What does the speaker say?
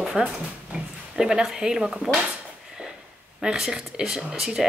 En ik ben echt helemaal kapot. Mijn gezicht ziet er